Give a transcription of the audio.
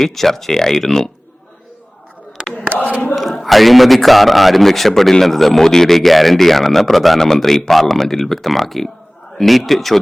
ചർച്ചയായിരുന്നു. അഴിമതിക്കാർ ആരും രക്ഷപ്പെടില്ലെന്നത് മോദിയുടെ ഗ്യാരണ്ടിയാണെന്ന് പ്രധാനമന്ത്രി പാർലമെന്റിൽ വ്യക്തമാക്കി. നീറ്റ്.